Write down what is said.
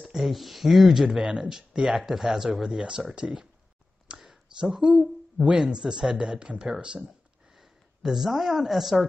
A huge advantage the Active has over the SRT. So who wins this head-to-head comparison? The Zhiyun SRT